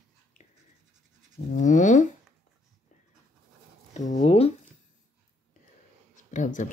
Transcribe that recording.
Tu. Sprawdzam.